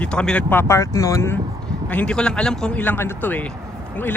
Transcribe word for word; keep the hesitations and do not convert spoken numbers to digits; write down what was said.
Dito kami nagpa-park noon. Na hindi ko lang alam kung ilang ano to eh. Kung ilang